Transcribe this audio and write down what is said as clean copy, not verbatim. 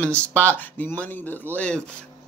In the spot, need money to live.